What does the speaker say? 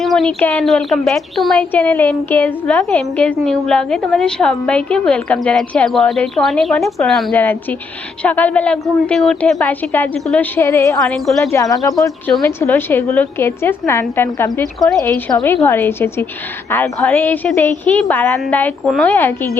Monika and welcome back to my channel MKS blog. MKS new ব্লগে তোমাদের সবাইকে welcome জানাচ্ছি আর বড়োদেরকে অনেক অনেক প্রণাম জানাচ্ছি। সকালবেলা ঘুম থেকে উঠে বাসি কাজগুলো সেরে অনেকগুলো জামা কাপড় জমেছিল সেগুলো কেচে স্নান টান কমপ্লিট করে এই সবই ঘরে এসেছি। আর ঘরে এসে দেখি বারান্দায় কোনোই আর কি।